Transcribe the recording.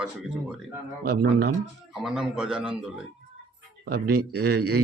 কিছু করি। আপনার নাম? আমার নাম গজানন্দ দোলই। আপনি এই।